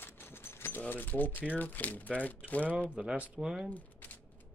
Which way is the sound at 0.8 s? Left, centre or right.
Left.